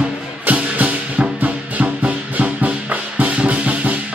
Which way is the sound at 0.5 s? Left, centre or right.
Right.